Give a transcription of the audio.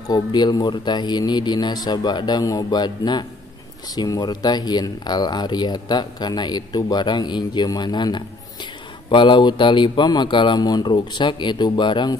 Qabdil murtahini dina sabada ngobadna si murtahin al ariyata kana itu barang injemanana. Falau talifa maka lamun ruksak itu barang.